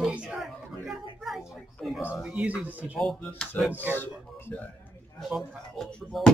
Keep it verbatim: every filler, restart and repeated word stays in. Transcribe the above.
Three, four, five, It's easy to evolve this. Six. Okay. Ultra Ball.